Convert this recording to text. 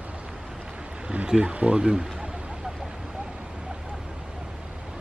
Де ходимо.